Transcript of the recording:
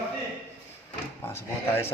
Pasok po tayo sa